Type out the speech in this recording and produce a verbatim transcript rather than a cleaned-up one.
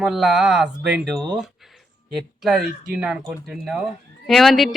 మళ్ళా హస్బెండ్ ఎట్లా తిట్టిండు అనుకుంటున్నావు? ఏమని తిట్టి?